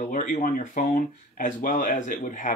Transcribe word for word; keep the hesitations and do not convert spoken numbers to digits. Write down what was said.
Alert you on your phone, as well as it would have